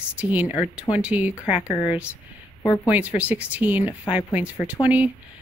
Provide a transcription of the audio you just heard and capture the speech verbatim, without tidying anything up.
sixteen or twenty crackers, four points for sixteen, five points for twenty.